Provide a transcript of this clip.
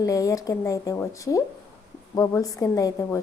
Layer కింద అయితే వచ్చి బబుల్స్ కింద అయితే.